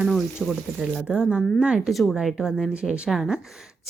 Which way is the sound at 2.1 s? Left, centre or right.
Centre.